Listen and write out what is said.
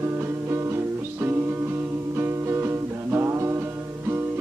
Never seen an eye.